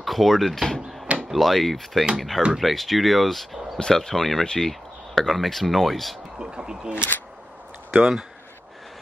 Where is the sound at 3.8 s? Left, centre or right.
Centre.